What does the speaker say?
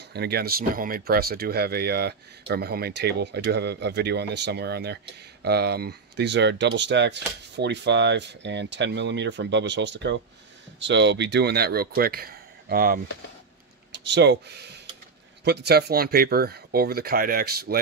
And again, this is my homemade press. I do have a, or my homemade table. I do have a video on this somewhere on there. These are double stacked 45 and 10 millimeter from Bubba's Holster Co. So I'll be doing that real quick. So put the Teflon paper over the Kydex.